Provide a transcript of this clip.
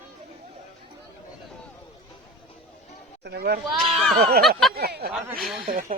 এবার।